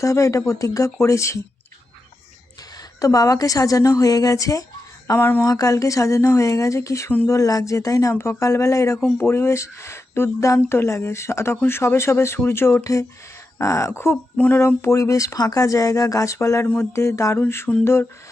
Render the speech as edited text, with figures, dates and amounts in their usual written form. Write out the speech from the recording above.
হবে, এটা প্রতিজ্ঞা করেছি। তো বাবাকে সাজানো হয়ে গেছে, আমার মহাকালকে সাজানো হয়ে গেছে। কি সুন্দর লাগছে তাই না? সকালবেলা এরকম পরিবেশ দুর্দান্ত লাগে। তখন সবে সবে সূর্য ওঠে, খুব মনোরম পরিবেশ, ফাঁকা জায়গা, গাছপালার মধ্যে দারুণ সুন্দর।